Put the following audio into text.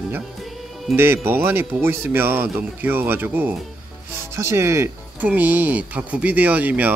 근데 멍하니 보고 있으면 너무 귀여워가지고 사실 품이 다 구비되어지면.